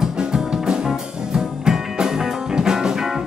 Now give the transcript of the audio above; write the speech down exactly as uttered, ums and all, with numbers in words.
(no speech)